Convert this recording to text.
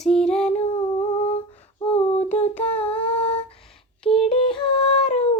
ಉಸಿರನು ಊದುತ್ತಾ ಕಿಡಿಹಾರುವ.